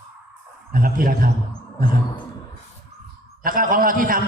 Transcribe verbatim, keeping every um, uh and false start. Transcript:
นะครับที่เราทำนะครับ แล้วก็ของเราที่ทำ